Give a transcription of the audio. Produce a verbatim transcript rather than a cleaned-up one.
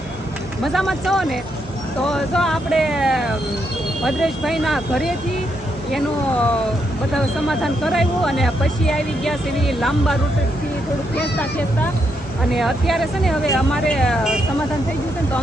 મજામાં જ છો ને? તો જો આપણે ભદ્રેશભાઈના ઘરેથી એનું બધા સમાધાન કરાવ્યું અને પછી આવી ગયા છે એવી લાંબા રૂટથી થોડું ખેંચતા ખેંચતા, અને અત્યારે છે ને હવે અમારે સમાધાન થઈ ગયું છે ને તો.